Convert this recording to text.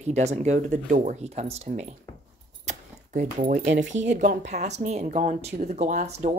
He doesn't go to the door. He comes to me. Good boy. And if he had gone past me and gone to the glass door,